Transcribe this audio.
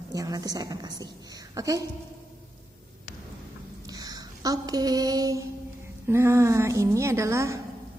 Yang nanti saya akan kasih. Oke? Oke. Nah, ini adalah